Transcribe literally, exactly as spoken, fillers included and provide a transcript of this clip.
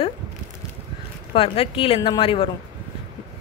பாருங்கள், கீழே இந்த மாதிரி வரும்.